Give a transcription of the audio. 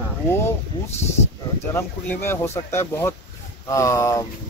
वो उस जन्म कुंडली में हो सकता है बहुत।